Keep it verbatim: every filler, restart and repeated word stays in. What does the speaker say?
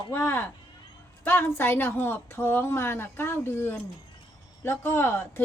ว่า ป้าคำใสน่ะหอบท้องมาน่ะเก้าเดือน แล้วก็ถึง